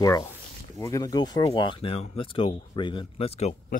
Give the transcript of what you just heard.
Squirrel. We're gonna go for a walk now. Let's go, Raven. Let's go.